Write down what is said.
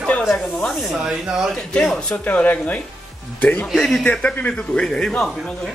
Tem orégano lá, menino? Aí na hora que tem o seu tem orégano aí? Tem até pimenta do reino aí, não, pimenta do reino.